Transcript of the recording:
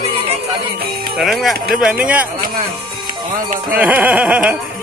Salim nggak? Dia berani nggak? Salaman. Moal bakal.